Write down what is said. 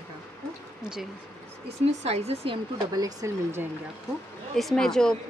आपको। जी। इसमें sizes M to XXL मिल जाएंगे आपको। इसमें जो।